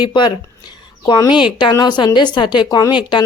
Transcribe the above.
પર કોમી એકતાનો સંદેશ સાથે કોમી એકતાનો.